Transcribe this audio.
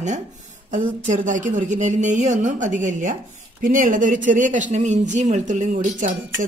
അത് ചെറുതാക്കി നുറുക്കി, അതിൽ നെയ്യൊന്നും അധികമില്ല. പിന്നെ ഉള്ളത് ഒരു ചെറിയ കഷ്ണം ഇഞ്ചിയും വെളുത്തുള്ളിയും കൂടി ചതച്ചത്.